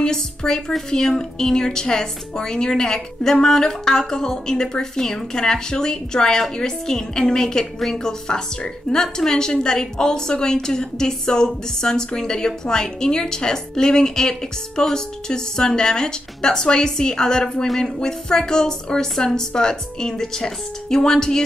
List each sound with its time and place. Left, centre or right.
0.0 s a woman's voice: centre